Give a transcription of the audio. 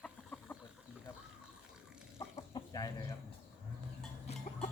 เปิดกินครับ ใจเลยครับ